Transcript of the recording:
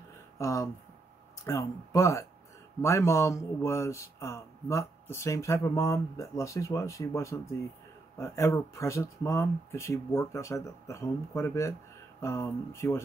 But my mom was not the same type of mom that Leslie's was. She wasn't the ever-present mom because she worked outside the home quite a bit. She wasn't.